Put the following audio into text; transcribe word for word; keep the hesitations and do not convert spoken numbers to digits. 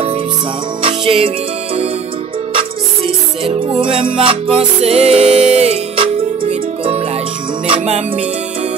Viv san ou chéri, se sèl ou menm m ap panse. Nwit kòm lajounen mami.